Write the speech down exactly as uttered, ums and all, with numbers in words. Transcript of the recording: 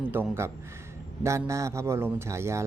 ตรงกับ ด้านหน้าพระบรมฉายา